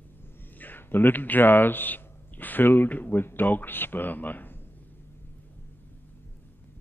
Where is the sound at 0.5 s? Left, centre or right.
Left.